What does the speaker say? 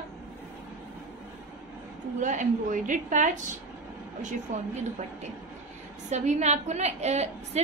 पूरा embroidered patch और chiffon के दुपट्टे। सभी में आपको ना सिर्फ।